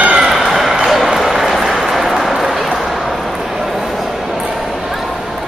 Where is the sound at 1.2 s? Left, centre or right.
Centre.